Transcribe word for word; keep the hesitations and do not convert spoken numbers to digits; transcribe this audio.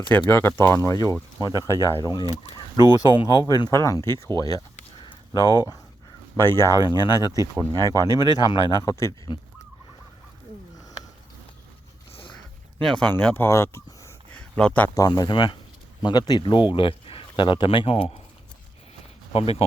เสียบยอดกระตอนไว้อยู่ว่าจะขยายลงเอง ดูทรงเขาเป็นฝรั่งที่สวยอะ แล้ว ใบยาวอย่างเงี้ยน่าจะติดผลง่ายกว่า นี่ไม่ได้ทำอะไรนะเขาติดเอง เนี่ยฝั่งเนี้ยพอ เราตัดตอนไปใช่ไหม มันก็ติดลูกเลย แต่เราจะไม่ห่อ เพราะมันเป็นของ